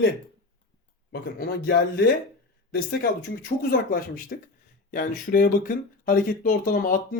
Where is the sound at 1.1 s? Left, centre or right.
Left.